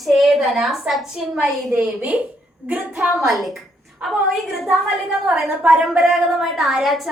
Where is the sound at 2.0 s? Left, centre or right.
Right.